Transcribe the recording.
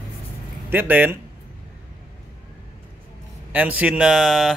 Tiếp đến em xin.